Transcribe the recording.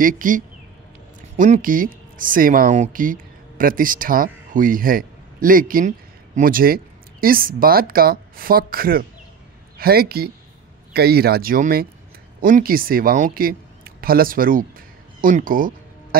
कि उनकी सेवाओं की प्रतिष्ठा हुई है, लेकिन मुझे इस बात का फ़ख्र है कि कई राज्यों में उनकी सेवाओं के फलस्वरूप उनको।